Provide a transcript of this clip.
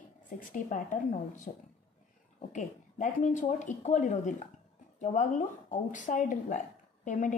60 pattern also. Okay, that means what? Equal ಇರೋದಿಲ್ಲ ಯಾವಾಗಲೂ outside payment.